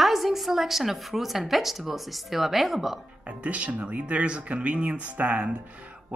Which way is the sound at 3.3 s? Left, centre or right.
Right.